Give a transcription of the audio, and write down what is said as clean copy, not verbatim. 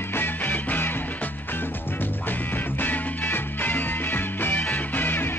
(no speech)